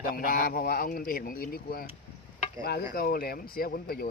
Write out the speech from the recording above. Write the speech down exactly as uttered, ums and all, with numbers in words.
ต้องว่าเพราะว่าเอาเงินไปเฮ็ดหม่องอื่นดีกว่า ว่าคือเก่าแหละมันเสียผลประโยชน์